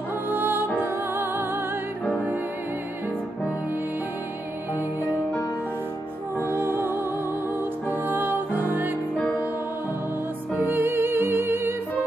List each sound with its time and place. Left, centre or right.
0.3 s music: right
6.5 s music: right
7.9 s music: right
10.5 s music: right